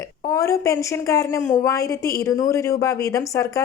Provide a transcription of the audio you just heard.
ഓരോ പെൻഷൻകാരനും 3200 രൂപ വീതം സർക്കാർ.